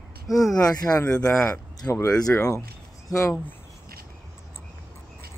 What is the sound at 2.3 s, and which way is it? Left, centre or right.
Speech, left.